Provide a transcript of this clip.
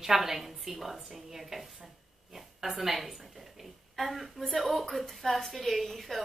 Travelling and see what I was doing a year ago. So yeah, that's the main reason I did it really. Was it awkward the first video you filmed?